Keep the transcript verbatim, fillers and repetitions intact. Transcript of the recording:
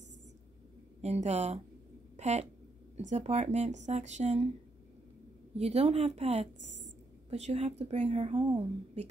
In the pet department section, you don't have pets, but you have to bring her home.